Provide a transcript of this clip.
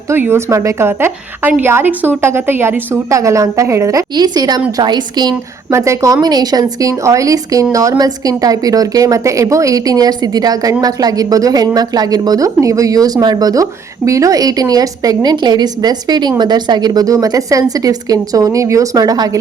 Use ಮಾಡಬೇಕಾಗತ್ತೆ. And ಯಾರಿಗೆ suit ಆಗುತ್ತೆ, ಯಾರಿಗೆ ಸೂಟ್ ಆಗಲ್ಲ ಅಂತ ಹೇಳಿದ್ರೆ, ಈ serum dry skin ಮತ್ತು combination skin, oily skin, normal skin type ಇರೋರಿಗೆ ಮತ್ತು ಎಬೋ 18 ಇಯರ್ಸ್ ಇದ್ದೀರಾ, ಗಂಡು ಮಕ್ಕಳಾಗಿರ್ಬೋದು, ಹೆಣ್ಮಕ್ಳಾಗಿರ್ಬೋದು, ನೀವು ಯೂಸ್ ಮಾಡ್ಬೋದು. Below 18 years, pregnant ladies, breast feeding mothers ಆಗಿರ್ಬೋದು ಮತ್ತು ಸೆನ್ಸಿಟಿವ್ ಸ್ಕಿನ್ಸು ನೀವು ಯೂಸ್ ಮಾಡೋ ಹಾಗಿಲ್ಲ.